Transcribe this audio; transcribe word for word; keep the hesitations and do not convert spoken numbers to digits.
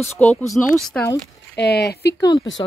Os cocos não estão é, ficando, pessoal.